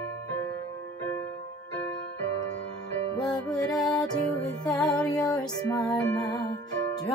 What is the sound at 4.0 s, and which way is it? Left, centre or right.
Music, centre.